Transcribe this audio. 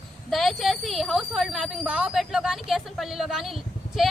దయచేసి house hold mapping బావాపేటలో కానీ కేసనపల్లిలో కానీ.